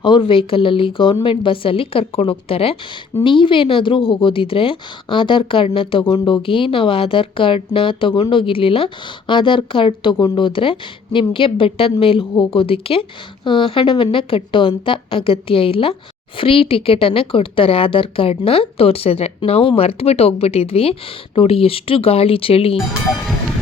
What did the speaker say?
ಅವ್ರ ವೆಹಿಕಲಲ್ಲಿ, ಗೌರ್ಮೆಂಟ್ ಬಸ್ಸಲ್ಲಿ ಕರ್ಕೊಂಡು ಹೋಗ್ತಾರೆ. ನೀವೇನಾದರೂ ಹೋಗೋದಿದ್ರೆ ಆಧಾರ್ ಕಾರ್ಡನ್ನ ತೊಗೊಂಡೋಗಿ. ನಾವು ಆಧಾರ್ ಕಾರ್ಡನ್ನ ತೊಗೊಂಡೋಗಿರಲಿಲ್ಲ. ಆಧಾರ್ ಕಾರ್ಡ್ ತೊಗೊಂಡೋದ್ರೆ ನಿಮಗೆ ಬೆಟ್ಟದ ಮೇಲೆ ಹೋಗೋದಕ್ಕೆ ಹಣವನ್ನು ಕಟ್ಟೋ ಅಂಥ ಅಗತ್ಯ ಇಲ್ಲ. ಫ್ರೀ ಟಿಕೆಟನ್ನು ಕೊಡ್ತಾರೆ ಆಧಾರ್ ಕಾರ್ಡನ್ನ ತೋರಿಸಿದ್ರೆ. ನಾವು ಮರ್ತುಬಿಟ್ಟು ಹೋಗ್ಬಿಟ್ಟಿದ್ವಿ. ನೋಡಿ ಎಷ್ಟು ಗಾಳಿ, ಚಳಿ.